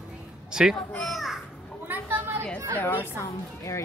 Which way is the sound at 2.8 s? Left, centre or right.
Left.